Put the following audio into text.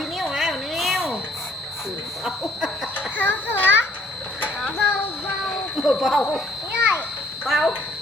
นิ้วแล้วนิ้ว หัว เบาเบา เบา ย่อย เบา